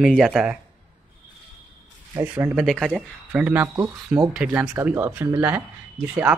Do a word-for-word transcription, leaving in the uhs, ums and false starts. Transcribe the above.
मिल जाता है। Guys front में देखा जाए, फ्रंट में आपको स्मोक्ड हेडलैम्प्स का भी ऑप्शन मिला है, जिससे आप।